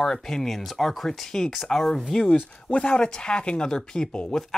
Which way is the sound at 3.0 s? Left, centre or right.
Left.